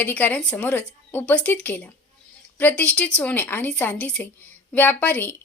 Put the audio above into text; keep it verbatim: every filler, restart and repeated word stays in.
अधिकाऱ्यांसमोरच उपस्थित केला. प्रतिष्ठित सोने आणि चांदीचे व्यापारी.